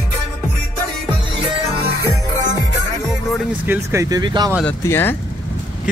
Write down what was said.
Off roading skills कहीं पे भी काम आ जाती हैं।